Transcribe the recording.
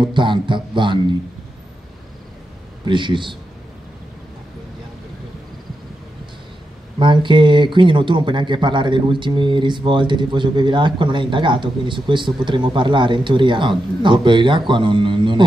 80, Vanni. Preciso. Ma anche quindi no, tu non puoi neanche parlare degli ultimi risvolti tipo Gio Bevilacqua, non è indagato, quindi su questo potremmo parlare in teoria. No, Gio Bevilacqua non